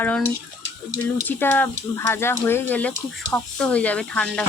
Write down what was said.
কারণ লুচিটা ভাজা হয়ে গেলে খুব শক্ত হয়ে যাবে ঠান্ডা।